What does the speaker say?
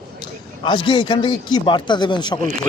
আজকে এখান থেকে কি বার্তা দেবেন সকলকে?